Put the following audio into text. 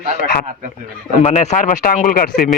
হাত মানে 4-5টা আঙ্গুল কাটছি।